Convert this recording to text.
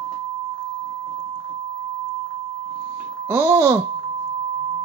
Oh.